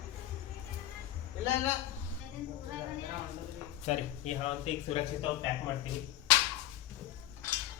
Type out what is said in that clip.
ಇಲ್ಲ ಇಲ್ಲ. ಸರಿ, ಈ ಹಾವಂತ ಈಗ ಸುರಕ್ಷಿತವಾಗಿ ಪ್ಯಾಕ್ ಮಾಡ್ತೀನಿ.